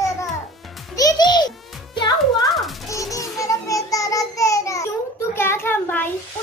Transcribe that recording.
दीदी क्या हुआ? दीदी मेरा पेट दर्द दे रहा है। क्यों, तू क्या था भाई?